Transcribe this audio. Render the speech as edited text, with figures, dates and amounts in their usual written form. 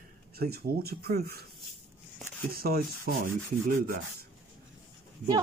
So it's waterproof. This side's fine, you can glue that. But